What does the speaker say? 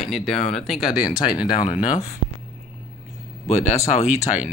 Tighten it down. I think I didn't tighten it down enough, but that's how he tightened.